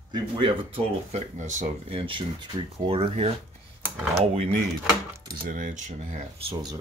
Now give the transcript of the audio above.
We have a total thickness of 1 3/4 here, and all we need is 1.5 inches. So